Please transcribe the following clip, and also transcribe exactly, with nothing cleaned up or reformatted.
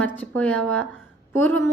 మర్చిపోయావా? పూర్వము.